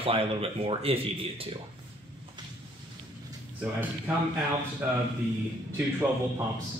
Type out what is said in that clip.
Apply a little bit more if you needed to. So as we come out of the two 12-volt pumps,